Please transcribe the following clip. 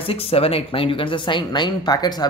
6, 7, 8, 9. You can say 9 packets have